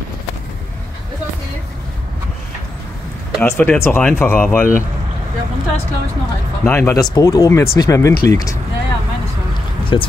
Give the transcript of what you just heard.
Ist okay. Ja, es wird jetzt auch einfacher, weil... Ja, runter ist, glaube ich, noch einfacher. Nein, weil das Boot oben jetzt nicht mehr im Wind liegt. Ja, meine ich ja. Jetzt.